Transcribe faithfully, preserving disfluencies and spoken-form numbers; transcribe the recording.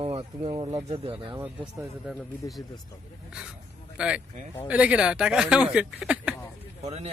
তুমি আমার লজ্জা দিও না, আমার দোস্ত হয়েছে না বিদেশি দোস্ত। তাই এটা কি না টাকা আমাকে।